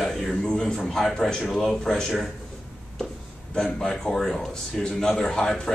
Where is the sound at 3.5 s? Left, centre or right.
Centre.